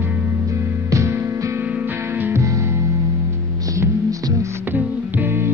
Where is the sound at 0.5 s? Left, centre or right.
Right.